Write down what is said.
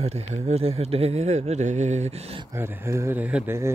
Hare Hare Hare Hare Hare Hare Hare.